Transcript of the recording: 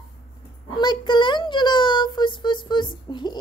Michelangelo, fuss, fuss, fuss.